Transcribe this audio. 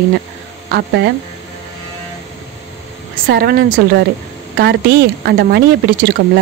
அப்போ சரவணன் சொல்கிறாரு, கார்த்தி அந்த மணியை பிடிச்சிருக்கோம்ல,